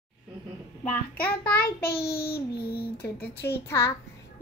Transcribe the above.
Rock-a-bye baby to the treetop.